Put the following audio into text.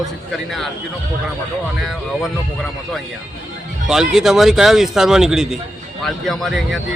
કરીને આરતીનો પ્રોગ્રામ હતો અને હવનનો પ્રોગ્રામ હતો અહીંયા. પાલખી તમારી કયા વિસ્તારમાં નીકળી હતી? પાલખી અમારી અહીંયાથી.